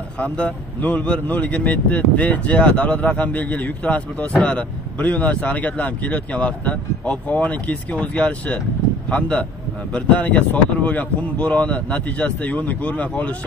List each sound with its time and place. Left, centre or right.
0.2 s speech: centre